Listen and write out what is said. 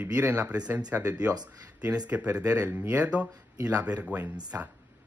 Vivir en la presencia de Dios, tienes que perder el miedo y la vergüenza.